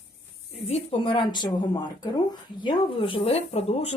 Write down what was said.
Від помаранчевого маркеру я вже продовжую.